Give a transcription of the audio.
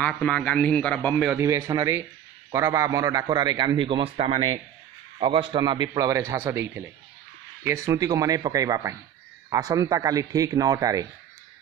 ମହାତ୍ମା ଗାନ୍ଧୀଙ୍କର ବମ୍ବେ ଅଧିବେଶନରେ କରବା ମୋର ଡାକରାରେ ଗାନ୍ଧୀ ଗୁମସ୍ତାମାନେ ଅଗଷ୍ଟ 9 ବିପ୍ଳବରେ ଝାସ ଦେଇଥିଲେ। ଏ ସ୍ମୃତିକୁ ମନେ ପକାଇବା ପାଇଁ ଆସନ୍ତାକାଲି ଠିକ୍ 9ଟାରେ।